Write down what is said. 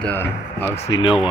Obviously no